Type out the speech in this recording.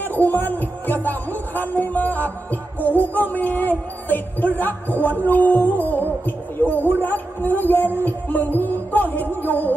คู่มันอย่าสำคัญให้มาก กูก็มีสิทธิ์รักขวัญลูก กูรักเนื้อเย็น มึงก็เห็นอยู่